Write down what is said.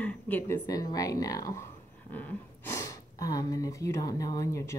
Get this in right now. And if you don't know and you're just